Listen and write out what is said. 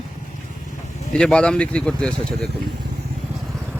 এই যে বাদাম বিক্রি করতে এসেছে দেখুন।